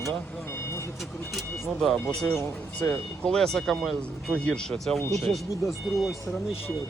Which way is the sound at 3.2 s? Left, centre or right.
Centre.